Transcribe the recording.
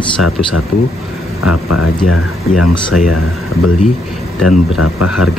Satu-satu apa aja yang saya beli dan berapa harga.